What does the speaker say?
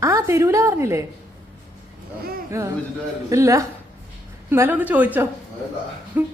ആ തരൂല പറഞ്ഞില്ലേ? ഇല്ല, എന്നാലും ഒന്ന് ചോദിച്ചോ.